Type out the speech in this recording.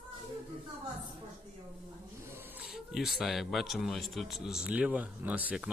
І все, як бачимо, ось тут зліва у нас є.